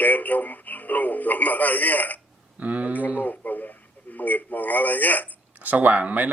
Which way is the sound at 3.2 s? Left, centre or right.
Left.